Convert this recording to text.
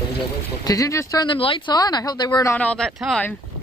Did you just turn them lights on? I hope they weren't on all that time.